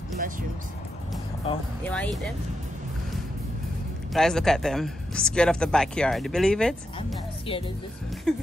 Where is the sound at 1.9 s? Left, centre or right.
Centre.